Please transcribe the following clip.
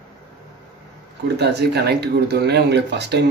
கொடுத்தாச்சு. கனெக்ட் கொடுத்தோடனே உங்களுக்கு ஃபஸ்ட் டைம்.